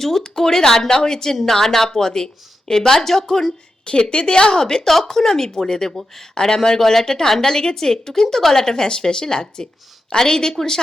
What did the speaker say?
জুত করে রান্না হয়েছে নানা পদে। এবার যখন খেতে দেয়া হবে তখন আমি বলে দেব। আর আমার গলাটা ঠান্ডা লেগেছে একটু, কিন্তু গলাটা ফ্যাঁসফ্যাঁসে লাগছে। আর এই দেখুন।